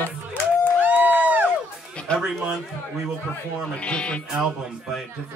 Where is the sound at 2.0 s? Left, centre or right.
Left.